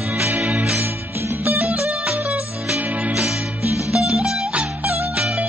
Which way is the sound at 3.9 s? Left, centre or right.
Centre.